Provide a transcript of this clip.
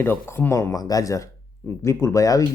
ખમણમાં ગાજર. વિપુલભાઈ આવી.